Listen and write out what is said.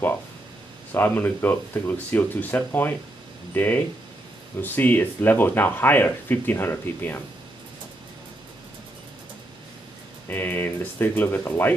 12. So I'm going to go take a look at CO2 set point, day. You'll see its level is now higher, 1500 ppm. And let's take a look at the light.